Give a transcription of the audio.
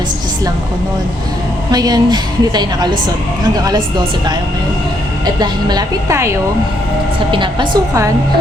Alas 10 lang ako noon. Ngayon, hindi tayo nakalusot. Hanggang alas 12 tayo ngayon. At dahil malapit tayo sa pinapasukan,